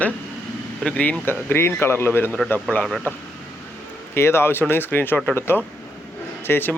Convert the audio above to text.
ഒരു ഗ്രീൻ കളറിൽ വരുന്നൊരു ഡബിളാണ് കേട്ടോ. ഏത് ആവശ്യമുണ്ടെങ്കിൽ സ്ക്രീൻഷോട്ട് എടുത്തോ. ചേച്ചി.